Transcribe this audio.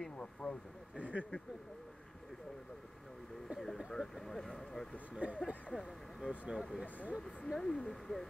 We're frozen. They told me about the snowy days here in Bourke. I'm like, I don't like the snow. No snow, please. It's not the snow you need to worry.